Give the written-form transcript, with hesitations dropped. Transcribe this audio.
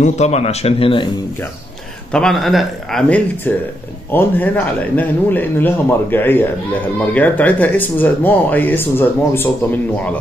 Nous طبعا عشان هنا إيه؟ جمع. طبعا أنا عملت on هنا على انها nous لأن لها مرجعية قبلها، المرجعية بتاعتها اسم زائد moi، واي اسم زائد moi بيصاد منه على.